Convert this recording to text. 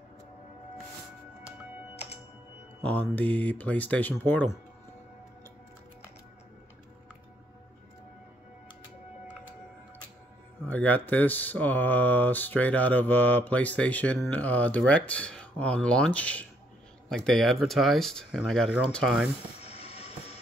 On the PlayStation Portal. I got this straight out of PlayStation Direct on launch, like they advertised, and I got it on time.